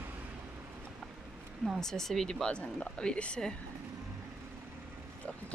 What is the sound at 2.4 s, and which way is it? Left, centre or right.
Speech, centre.